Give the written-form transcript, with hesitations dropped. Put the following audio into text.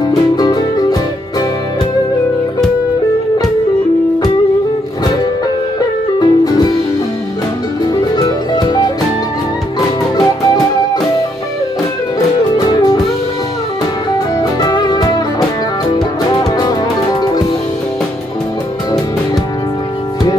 (no speech)